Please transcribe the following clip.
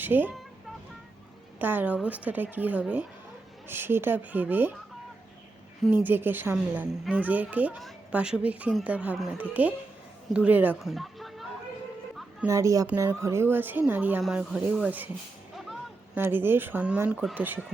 তার অবস্থাটা কী হবে সেটা ভেবে নিজেকে সামলান, নিজেকে পাশবিক চিন্তা ভাবনা থেকে দূরে রাখুন। নারী আপনার ঘরেও আছে, নারী আমার ঘরেও আছে। নারীদের সম্মান করতে শিখুন।